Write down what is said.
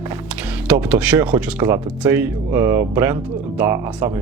Тобто, що я хочу сказати, цей бренд, да, а саме.